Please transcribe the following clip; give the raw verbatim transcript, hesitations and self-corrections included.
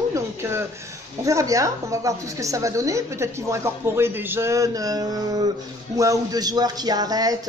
Donc euh, on verra bien, on va voir tout ce que ça va donner. Peut-être qu'ils vont incorporer des jeunes euh, ou un ou deux joueurs qui arrêtent.